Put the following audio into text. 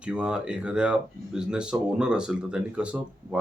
किंवा एखाद्या बिझनेसचा ओनर असेल तर त्यांनी कसं.